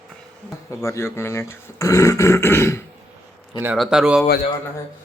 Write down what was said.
ઉભા રહ્યો એક મિનિટ. એના રતારું આવવા જવાના છે.